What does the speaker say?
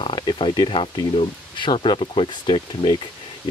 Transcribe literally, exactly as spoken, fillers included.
Uh, if I did have to, you know, sharpen up a quick stick to make, you